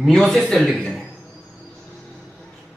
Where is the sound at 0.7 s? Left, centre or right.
Centre.